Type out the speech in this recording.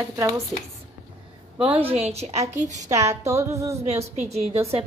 Aqui pra vocês. Bom, gente, aqui está todos os meus pedidos. Eu